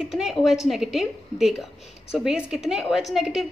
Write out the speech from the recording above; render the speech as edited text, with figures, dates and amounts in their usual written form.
कितने OH negative देगा। So base कितने OH नेगेटिव।